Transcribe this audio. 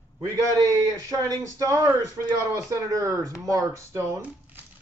We got a Shining Stars for the Ottawa Senators, Mark Stone.